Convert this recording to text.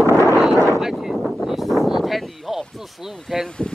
啊，而且你10天以后至15天。